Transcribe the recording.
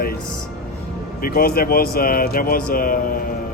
Because there was a.